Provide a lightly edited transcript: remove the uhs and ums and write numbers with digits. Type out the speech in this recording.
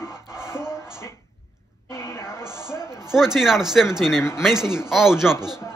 14 out of 17 and mainly all jumpers.